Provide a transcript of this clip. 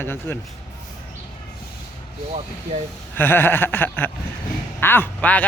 กลางคืน เดี๋ยวว่าเปีย เอาว่ากัน